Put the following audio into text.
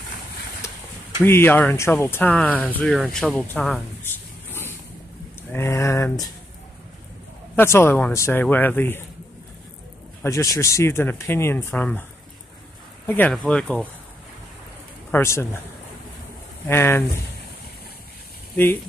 We are in troubled times. We are in troubled times. And that's all I want to say. I just received an opinion from, again, a political person. And the